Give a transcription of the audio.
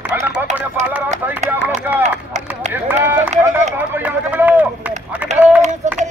बहुत बढ़िया, पहला राउंड सही किया आप लोग का। बहुत बढ़िया, आगे मिलो, आगे मिलो।